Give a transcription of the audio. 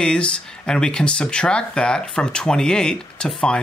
And we can subtract that from 28 to find